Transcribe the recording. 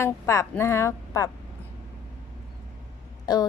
ปรับนะคะ ปรับ โอ